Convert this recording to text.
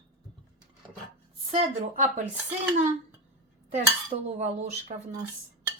Цедру апельсина, теж столова ложка в нас.